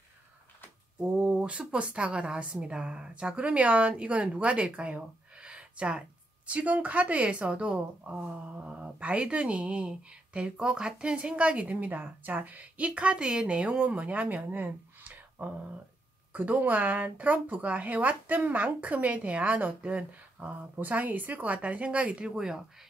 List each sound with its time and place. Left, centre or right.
1.0 s a woman's voice: centre